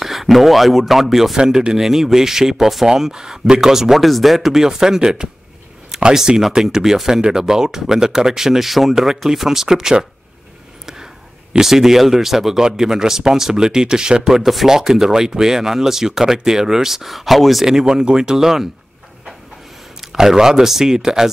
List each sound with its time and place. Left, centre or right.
0.0 s speech: centre
1.3 s speech: centre
11.5 s speech: centre
17.8 s speech: right
20.0 s speech: centre